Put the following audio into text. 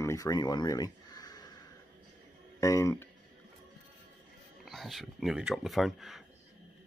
For anyone really. And I should nearly drop the phone.